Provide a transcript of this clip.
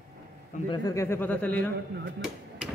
Compressor कैसे पता चलेगा?